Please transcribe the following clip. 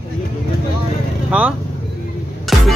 हाँ।